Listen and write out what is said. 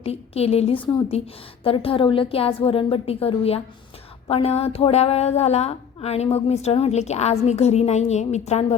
केलेलीच नव्हती, तर ठरवलं की आज वरणबट्टी करूया. पण थोड्या वेळ झाला आणि मग मिस्टर म्हटले की आज मी घरी नाही आहे, मित्रांबरोबर.